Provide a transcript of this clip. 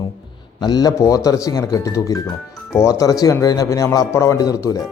നല്ല പോത്തിറച്ചി ഇങ്ങനെ കെട്ടിത്തൂക്കിയിരിക്കണം. പോത്തിറച്ചി കണ്ടു കഴിഞ്ഞാൽ പിന്നെ നമ്മൾ അപ്പടെ വണ്ടി നിർത്തൂലേ.